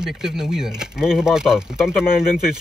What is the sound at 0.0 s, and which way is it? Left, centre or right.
Speech, centre.